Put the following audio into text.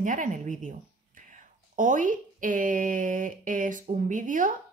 En el vídeo. Hoy es un vídeo.